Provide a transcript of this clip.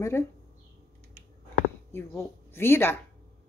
E vou virar.